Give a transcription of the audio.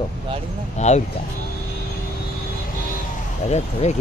गाड़ी में। और का, तरह तरह की।